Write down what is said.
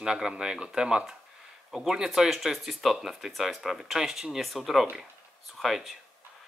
Nagram na jego temat. Ogólnie co jeszcze jest istotne w tej całej sprawie? Części nie są drogie. Słuchajcie.